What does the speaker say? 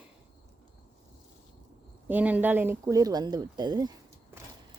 ஏனென்றால் இனி குளிர் வந்து விட்டது.